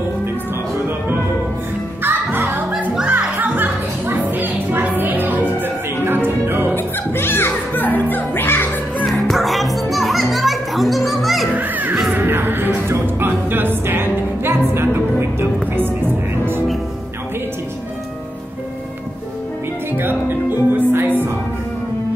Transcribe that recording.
Things caught with a bow. A bow? But why? How ugly! What's in it? What's in it? The thing not to know. It's a bat! It's a bird! It's a rat! Perhaps it's the head that I found in the lake. Listen now, you don't understand. That's not the point of Christmasland. Now pay attention. We pick up an oversized sock.